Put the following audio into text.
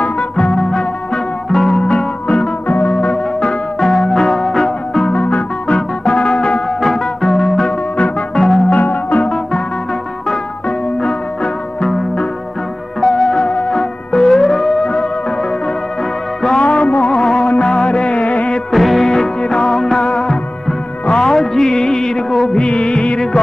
কামনাৰে তেজ ৰঙা আজিৰ গভীৰ।